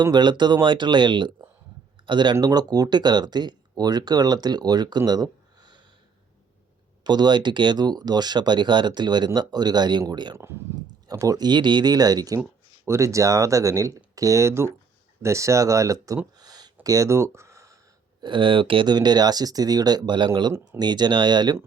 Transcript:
വെളുത്തതുമായിട്ടുള്ള എള്ള് അത് രണ്ടും കൂടെ കൂട്ടിക്കലർത്തി ഒഴുക്ക് വെള്ളത്തിൽ ഒഴുക്കുന്നതും പൊതുവായിട്ട് കേതു ദോഷ പരിഹാരത്തിൽ വരുന്ന ഒരു കാര്യം കൂടിയാണ്. അപ്പോൾ ഈ രീതിയിലായിരിക്കും ഒരു ജാതകനിൽ കേതു ദശാകാലത്തും കേതുവിന്റെ രാശിസ്ഥിതിയുടെ ഫലങ്ങളും നീചനായാലും.